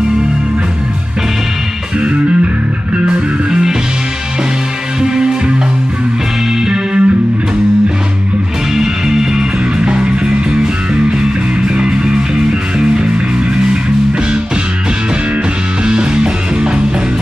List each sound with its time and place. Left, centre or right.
2.0 s music: right
5.0 s music: centre
6.6 s music: centre
8.7 s music: centre
15.8 s music: right